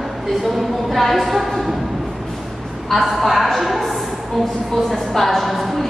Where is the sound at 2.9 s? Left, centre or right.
Centre.